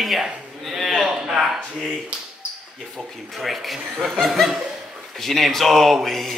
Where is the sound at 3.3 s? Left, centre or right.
Centre.